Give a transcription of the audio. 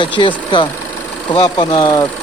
Чистка клапана.